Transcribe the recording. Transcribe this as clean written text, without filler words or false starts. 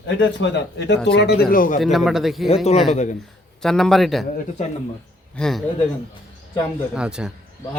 এটা 6 দাঁত। এটা তোলাটা দেখলে হোক। 3 নাম্বারটা দেখি। এই তোলাটা দেখেন। 4 নাম্বার এটা। এটা 4 নাম্বার। হ্যাঁ। এই দেখেন চাম দেখেন। আচ্ছা।